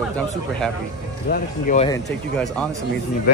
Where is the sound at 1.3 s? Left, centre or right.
Left.